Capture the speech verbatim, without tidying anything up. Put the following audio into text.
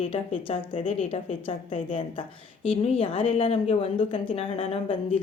Data fetch ಆಗ್ತಾ ಇದೆ, data fetch ಆಗ್ತಾ ಇದೆ ಅಂತ. ಇನ್ನು ಯಾರೆಲ್ಲ ನಮಗೆ ಒಂದು ಕಂತಿನ ಹಣನ ಬಂದಿಲ್ಲ.